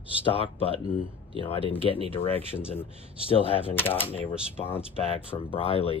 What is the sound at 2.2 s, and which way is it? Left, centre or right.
Speech, centre.